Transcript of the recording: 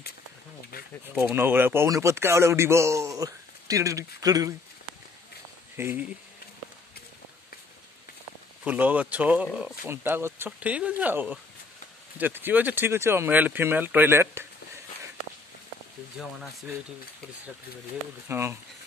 ପବନ ଭଳିଆ, ପବନ ପତାକା ଭଳିଆ ଉଡ଼ିବ। ଏଇ ଫୁଲ ଗଛ, କଣ୍ଟା ଗଛ, ଠିକ ଅଛି। ଆଉ ଯେତିକି ଅଛି ଠିକ ଅଛି। ଆଉ mail female toilet. ଝିଅମାନେ ଆସିବେ, ଏଇଠି ପରିସ୍ରା କରିପାରିବେ। ହଁ।